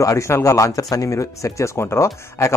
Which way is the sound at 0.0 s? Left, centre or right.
Left.